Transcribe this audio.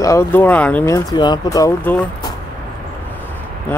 Outdoor ornaments, you want to put outdoor.